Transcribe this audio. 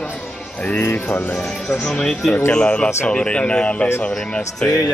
Híjole. Creo que la sobrina. Sí.